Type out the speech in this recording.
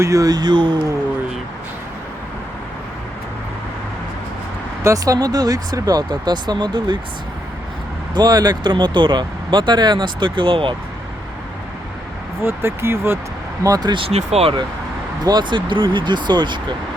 Ой-ой-ой. Tesla Model X, ребята, Tesla Model X. Два електромотора, батарея на 100 кВт. Вот такі вот матричні фари. 22 дісочки.